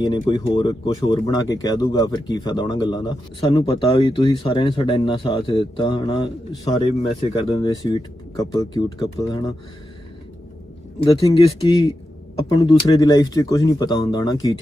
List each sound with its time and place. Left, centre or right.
0.0 s speech: centre
11.1 s speech: left